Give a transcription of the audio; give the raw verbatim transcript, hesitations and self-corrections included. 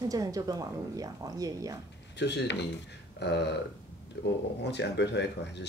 那真的就跟网络一样，网页一样。就是你呃，我我忘记 Umberto Eco 还是。